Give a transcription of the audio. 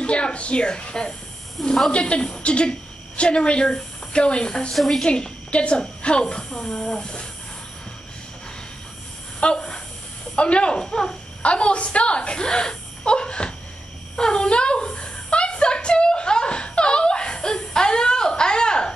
Out here. I'll get the generator going so we can get some help. Oh no! I'm all stuck! Oh no! I'm stuck too! Oh! I know!